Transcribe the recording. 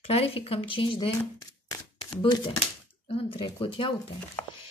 Clarificăm 5 de bâte. În trecut, ia uite.